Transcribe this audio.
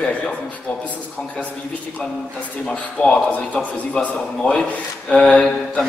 Ja hier auf dem Sport-Business-Kongress, wie wichtig war das Thema Sport? Also ich glaube, für Sie war es ja auch neu, dann